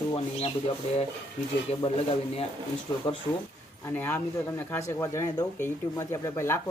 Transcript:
અને અહીંયા બધું આપણે વીજે કેબલ લગાવીને ઇન્સ્ટોલ કરશું. અને હા મિત્રો, તમને ખાસ એક વાત જણાવી દઉં કે યુટ્યુબમાંથી આપણે ભાઈ લાખો.